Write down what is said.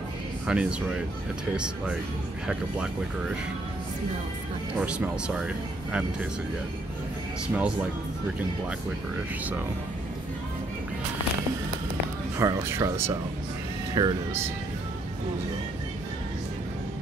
Honey is right. It tastes like hecka black licorice. Smells, not Or smells, sorry. I haven't tasted it yet. Smells like freaking black licorice, so. All right, let's try this out. Here it is.